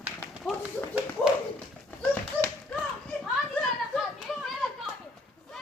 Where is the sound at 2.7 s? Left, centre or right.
Centre.